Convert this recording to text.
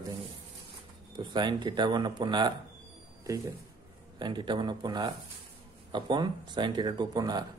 देंगे। तो sine theta one upon r, ठीक है, sine theta one upon r upon sine theta two upon r।